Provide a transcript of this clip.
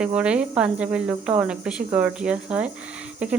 করে পাঞ্জাবির লুকটা অনেক বেশি গর্জিয়াস হয়। এখানে।